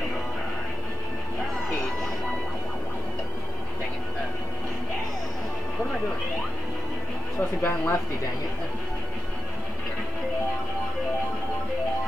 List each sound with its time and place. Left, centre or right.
7.3 s speech: left